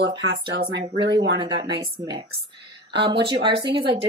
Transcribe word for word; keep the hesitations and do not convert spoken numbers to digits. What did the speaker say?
Of pastels, and I really wanted that nice mix. Um, what you are seeing is I did